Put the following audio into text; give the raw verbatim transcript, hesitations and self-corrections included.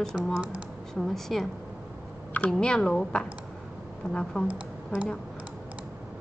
什么什么线？顶面楼板，把它关关掉。